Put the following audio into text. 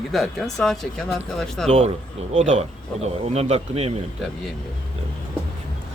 Giderken sağa çeken arkadaşlar var. Doğru. O da var. O da var. Onların da hakkını yemeyelim. Tabii yemiyor.